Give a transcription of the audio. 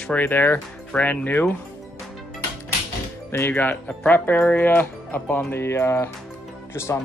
For you there, brand new. Then you got a prep area up on the just on